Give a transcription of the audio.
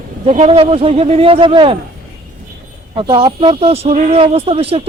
যেখানে যাবো সেইখানে নিয়ে যাবেন। আচ্ছা, আপনার তো শরীরের অবস্থা বেশি একটা।